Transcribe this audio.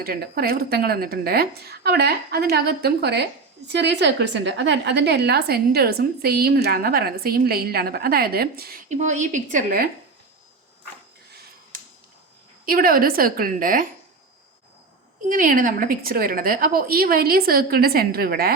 കുറേ വൃത്തങ്ങൾ തന്നിട്ടുണ്ട്. അവിടെ അതിന്റെ അകത്തും കുറേ ചെറിയ സർക്കിൾസ് ഉണ്ട്. അതിന്റെ എല്ലാ സെൻറ്റേഴ്സും സെയിമിലാണെന്നാണ് പറയുന്നത്, സെയിം ലൈനിലാണ്. അതായത് ഇപ്പോൾ ഈ പിക്ചറിൽ ഇവിടെ ഒരു സർക്കിൾ ഉണ്ട്. ഇങ്ങനെയാണ് നമ്മുടെ പിക്ചർ വരുന്നത്. അപ്പോൾ ഈ വലിയ സർക്കിളിന്റെ സെൻറ്റർ ഇവിടെ.